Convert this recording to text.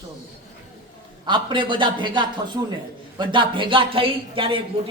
આપણે બધા ભેગા થશું ને બધા ભેગા થઈ ત્યારે એક મોટી.